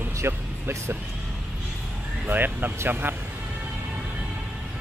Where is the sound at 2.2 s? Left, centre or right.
Right.